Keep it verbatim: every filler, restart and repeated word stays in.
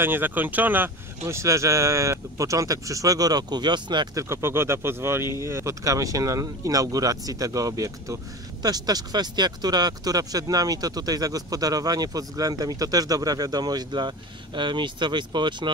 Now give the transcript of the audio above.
Zakończona. Myślę, że początek przyszłego roku, wiosna, jak tylko pogoda pozwoli, spotkamy się na inauguracji tego obiektu. Też, też kwestia, która, która przed nami, to tutaj zagospodarowanie pod względem, i to też dobra wiadomość dla miejscowej społeczności.